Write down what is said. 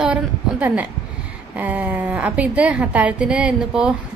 തോരൻ തന്നെ. അപ്പോൾ ഇത് അത്താഴത്തിന് ഇന്നിപ്പോൾ.